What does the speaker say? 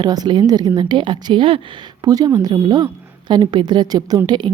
అసలు ఏం జరిగిందంటే అక్షయ పూజా మందిరంలో అని పెద్దిరాజు చెప్తుంటే.